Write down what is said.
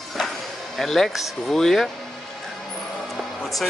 En Lex, hoe voel je je? Wat zei